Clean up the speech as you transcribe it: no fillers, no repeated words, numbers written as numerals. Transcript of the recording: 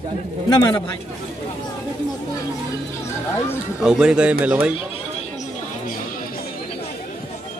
ना माना भाई। अउबे नहीं करे मेलवाई।